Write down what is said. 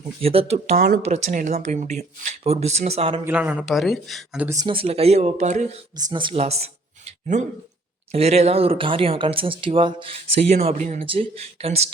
எதை தொட்டாலும் பிரச்சனையில் தான் போய் முடியும். இப்போ ஒரு பிஸ்னஸ் ஆரம்பிக்கலாம்னு நினப்பார், அந்த பிஸ்னஸில் கையை வைப்பார், பிஸ்னஸ் லாஸ். இன்னும் வேறு ஏதாவது ஒரு காரியம் கன்ஸ்ட்ரக்டிவாக செய்யணும் அப்படின்னு நினச்சி.